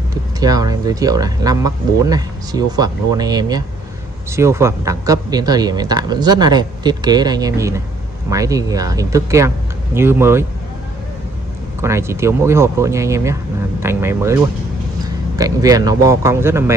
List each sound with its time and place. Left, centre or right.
0.4 s speech: centre
11.8 s speech: centre